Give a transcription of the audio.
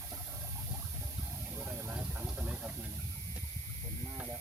บ่ได้หลายถังปานใดครับมื้อนี้ ฝนมาแล้ว